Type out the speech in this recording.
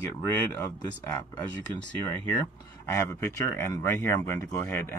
Get rid of this app. As you can see right here, I have a picture, and right here I'm going to go ahead and